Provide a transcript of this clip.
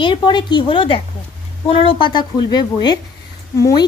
এরপরে কি হলো দেখো, 15 পাতা খুলবে বইয়ের। মই।